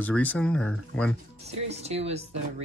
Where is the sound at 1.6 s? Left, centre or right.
Right.